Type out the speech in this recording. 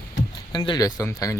핸들 열선 당연히.